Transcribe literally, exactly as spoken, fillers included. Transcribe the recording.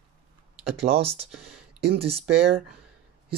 At last, in despair, he